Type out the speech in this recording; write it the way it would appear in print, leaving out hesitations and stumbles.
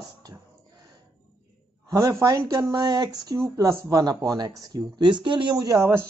हमें फाइंड करना है x cube plus 1 upon x cube. तो इसके लिए मुझे आवश्यक।